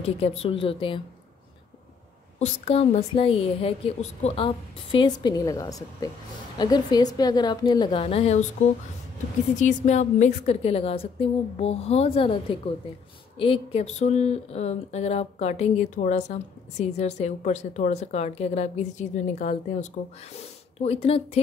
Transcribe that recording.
के कैप्सूल्स होते हैं, उसका मसला ये है कि उसको आप फेस पे नहीं लगा सकते। अगर फेस पे अगर आपने लगाना है उसको तो किसी चीज़ में आप मिक्स करके लगा सकते हैं, वो बहुत ज़्यादा थिक होते हैं। एक कैप्सूल अगर आप काटेंगे थोड़ा सा सीज़र से, ऊपर से थोड़ा सा काट के अगर आप किसी चीज़ में निकालते हैं उसको, तो इतना थिक।